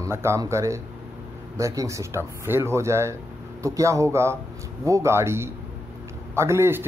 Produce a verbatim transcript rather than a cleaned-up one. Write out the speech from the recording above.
न काम करे, braking system fail हो जाए, तो क्या होगा, वो गाड़ी अगले।